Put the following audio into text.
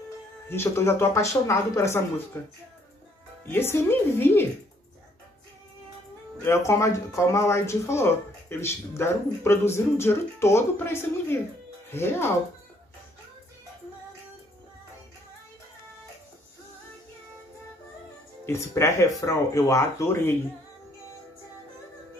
Gente, eu já tô apaixonado por essa música. E esse MV, é como a YG falou, eles produziram o dinheiro todo pra esse MV. Real. Esse pré-refrão eu adorei.